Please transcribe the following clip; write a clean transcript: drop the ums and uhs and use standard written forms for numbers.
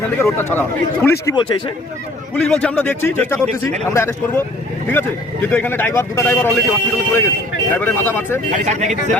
এখান থেকে রোডটা ছাড়া হবে। পুলিশ কি বলছে এসে? পুলিশ বলছে আমরা দেখছি, চেষ্টা করতেছি, আমরা অ্যারেস্ট করবো, ঠিক আছে। কিন্তু এখানে ড্রাইভার, দুটো ড্রাইভার অলরেডি হসপিটালে চলে গেছে, ড্রাইভারের মাথা মারছে।